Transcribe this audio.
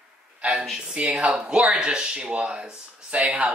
And seeing how gorgeous she was, saying how